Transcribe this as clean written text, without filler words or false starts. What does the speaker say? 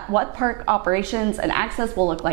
What park operations and access will look like.